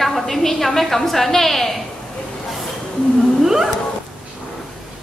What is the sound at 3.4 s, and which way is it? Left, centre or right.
Whale vocalization, centre.